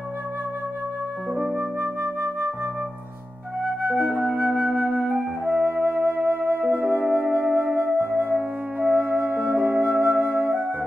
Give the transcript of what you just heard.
(no speech)